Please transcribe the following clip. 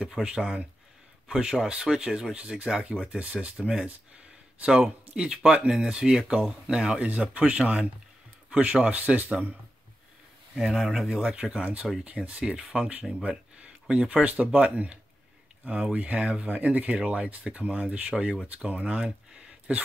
The push on, push off switches, which is exactly what this system is. So each button in this vehicle now is a push on, push off system. And I don't have the electric on, so you can't see it functioning. But when you press the button, we have indicator lights that come on to show you what's going on. There's